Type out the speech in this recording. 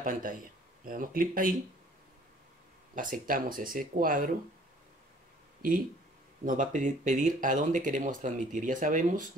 Pantalla. Le damos clic ahí, aceptamos ese cuadro y nos va a pedir a dónde queremos transmitir. Ya sabemos,